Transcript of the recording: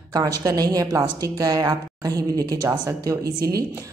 कांच का नहीं है, प्लास्टिक का है, आप कहीं भी लेके जा सकते हो इजीली।